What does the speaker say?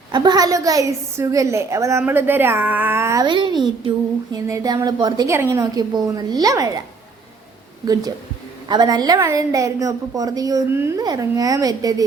അപ്പോൾ hello guys, സുഖല്ലേ? അപ്പോൾ നമ്മളിത് രാവിലെ നീറ്റു. എന്നിട്ട് നമ്മൾ പുറത്തേക്ക് ഇറങ്ങി നോക്കിയപ്പോൾ നല്ല മഴ. Good job. അപ്പോൾ നല്ല മഴ ഉണ്ടായിരുന്നു. അപ്പോൾ പുറത്തേക്ക് ഒന്നും ഇറങ്ങാൻ പറ്റത്തില്ല.